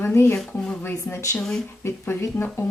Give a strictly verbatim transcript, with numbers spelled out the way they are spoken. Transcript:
Яку ми визначили відповідно.